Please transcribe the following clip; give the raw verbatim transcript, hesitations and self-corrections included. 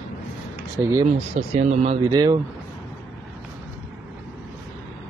Seguimos haciendo más videos.